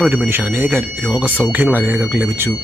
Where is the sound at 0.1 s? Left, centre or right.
Right.